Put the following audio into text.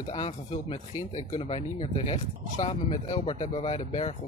Het aangevuld met grind en kunnen wij niet meer terecht. Samen met Elbert hebben wij de berg.